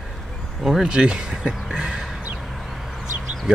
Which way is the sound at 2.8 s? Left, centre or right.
Centre.